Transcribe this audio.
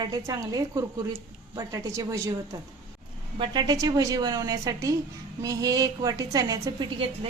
बटाटे चांगले कुरकुरीत बटाट्याचे भजी होतात. बटाट्याचे भजी बनवण्यासाठी मी हे एक वाटी चण्याचं पीठ घेतलं.